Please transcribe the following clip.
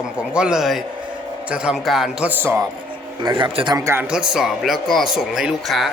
ผมก็เลย จะทำการทดสอบนะครับ จะทำการทดสอบแล้วก็ส่งให้ลูกค้า